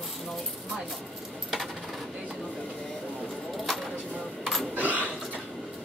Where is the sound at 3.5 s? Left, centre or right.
Centre.